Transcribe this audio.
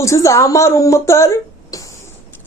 বলছে যে আমার উম্মতের।